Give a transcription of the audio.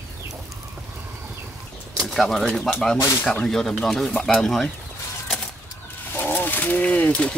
កាប់ហើយយើងបាក់ដើមហើយយើងកាប់នេះយកតែម្ដងទៅបាក់ដើមហើយ។ OK។